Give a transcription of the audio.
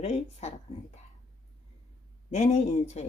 살아갑니다. 내내 인소에.